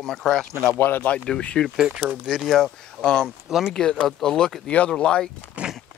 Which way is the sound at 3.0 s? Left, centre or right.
Centre.